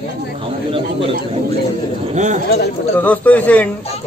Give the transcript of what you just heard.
तो दोस्तों इसे।